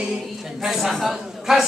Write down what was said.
Pensando.